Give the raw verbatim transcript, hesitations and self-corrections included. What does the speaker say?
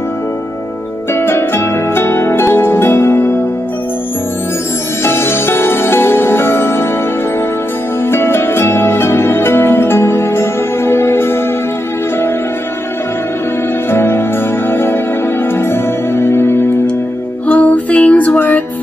All things work.